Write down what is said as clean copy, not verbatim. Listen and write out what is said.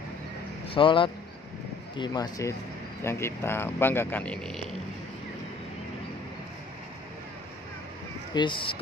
Sholat di masjid yang kita banggakan ini. Bis.